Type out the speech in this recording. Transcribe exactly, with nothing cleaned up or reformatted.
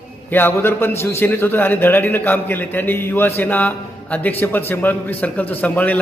हे अगोदर पण शिवसेनेत होतं आणि धडाडीनं काम केले. त्यांनी युवा सेना अध्यक्षपद शेंबाळपिंपरी सर्कलचं सांभाळलेलं.